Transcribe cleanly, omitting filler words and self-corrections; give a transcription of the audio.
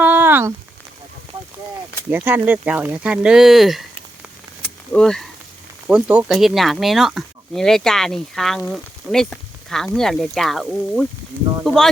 อง อย่าทันเด้อเจ้า อย่าทันเด้อ โอ้ย ฝนตกก็เฮ็ดยากแน่เนาะ นี่เลยจ้า นี่ข้างในข้างเฮือนเลยจ้า อุ้ย คือบ่